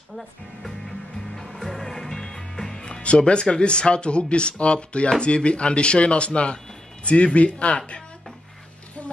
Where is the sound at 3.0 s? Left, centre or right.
Left.